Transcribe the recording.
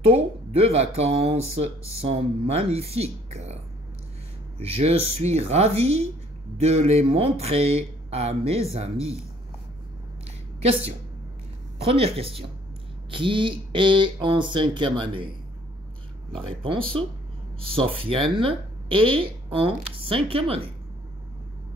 De vacances sont magnifiques. Je suis ravi de les montrer à mes amis. Question. Première question. Qui est en cinquième année? La réponse, Sofiane est en cinquième année.